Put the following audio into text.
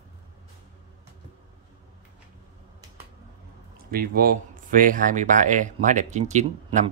Vivo V23e máy đẹp 99.